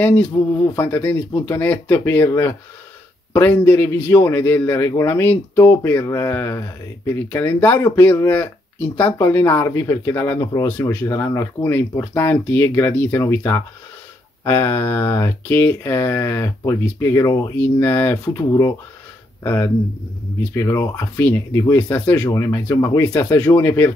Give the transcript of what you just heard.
Tennis, www.fantatennis.net, per prendere visione del regolamento, per il calendario, per intanto allenarvi, perché dall'anno prossimo ci saranno alcune importanti e gradite novità che poi vi spiegherò in futuro, vi spiegherò a fine di questa stagione, ma insomma questa stagione per